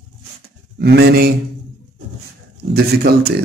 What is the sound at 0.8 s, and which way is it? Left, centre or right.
Mantra, right.